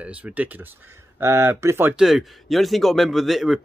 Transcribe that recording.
It's ridiculous. But if I do, the only thing you've got to remember with